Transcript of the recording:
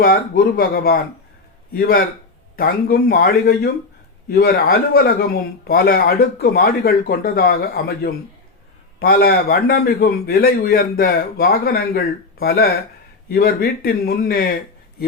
குரு பகவான். இவர் தங்கும் மாளிகையும் இவர் அலுவலகமும் பல அடுக்கு மாடிகள் கொண்டதாக அமையும். பல வண்ணமிகும் விலை உயர்ந்த வாகனங்கள் பல இவர் வீட்டின் முன்னே.